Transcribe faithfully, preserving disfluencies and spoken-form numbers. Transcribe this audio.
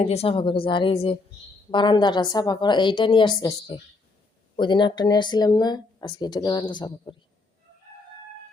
দিয়ে সাফা করে। আর এই যে বারান্দাটা সাফা করা, এইটা নিয়ে আসছি আজকে। ওই দিন একটা নিয়ে আসছিলাম না, আজকে এটা দিয়ে বারান্দা সাফা করি।